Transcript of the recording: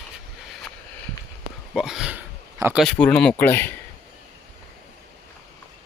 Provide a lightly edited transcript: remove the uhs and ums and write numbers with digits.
आकाश पूर्ण मोकळं आहे.